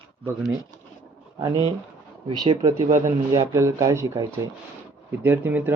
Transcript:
बघणे आणि विषय प्रतिपादन म्हणजे आपल्याला काय शिकायचं आहे. विद्यार्थी मित्रांनो.